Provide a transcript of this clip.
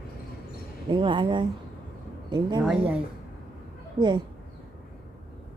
Điện lại coi. Điện cái gọi gì? Cái gì?